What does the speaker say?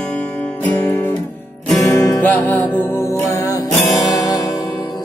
Hupaboa.